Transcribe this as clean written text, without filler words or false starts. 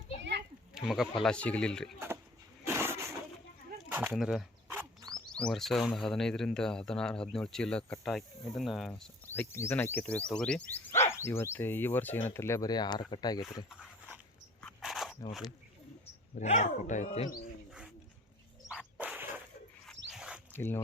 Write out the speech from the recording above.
ನಮಗೆ ಫಲ ಸಿಗಲಿಲ್ಲ ರೀ. ಯಾಕಂದ್ರೆ ವರ್ಷ ಒಂದು 15ರಿಂದ 16, 17 ಚೀಲ ಕಟ್ಟ ಹಾಕಿ ಇದನ್ನು ಹಾಕೈತ್ರಿ ತೊಗರಿ. ಇವತ್ತು ಈ ವರ್ಷ ಏನತ್ತಲ್ಲ, ಬರೀ 6 ಕಟ್ಟ ಆಗೈತೆ ರೀ. ನೋಡಿರಿ, ಬರೀ 6 ಕಟ್ಟ ಐತಿ ಇಲ್ಲಿ.